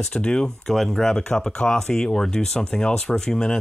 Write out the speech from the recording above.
To do, go ahead and grab a cup of coffee or do something else for a few minutes.